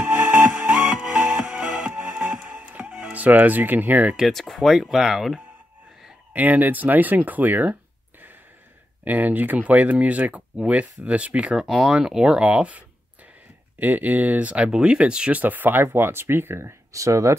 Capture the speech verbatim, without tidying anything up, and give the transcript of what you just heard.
So as you can hear, it gets quite loud and it's nice and clear. And you can play the music with the speaker on or off. It is, I believe it's just a five watt speaker. So that's